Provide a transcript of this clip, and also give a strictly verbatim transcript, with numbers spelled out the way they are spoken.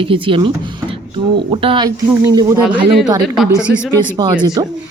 দেখেছি আমি। তো ওটা I think নিলে বোধহয় ভালো হতো, আর একটু বেশি স্পেস পাওয়া যেত।